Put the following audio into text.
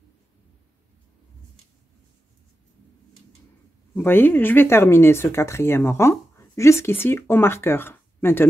Vous voyez, je vais terminer ce quatrième rang jusqu'ici au marqueur. Maintenant,